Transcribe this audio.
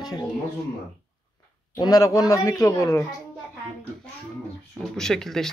Olmaz onlar. Onlara konmaz, mikrop olur. Yok yok, bir şey olmaz. Bir şey olmaz. Bu şekilde işte.